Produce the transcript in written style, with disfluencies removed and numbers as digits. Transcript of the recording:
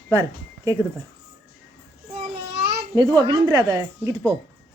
பாரு, கேட்குது பாரு. மெதுவாக விழுந்துடாத, இங்கிட்டு போ.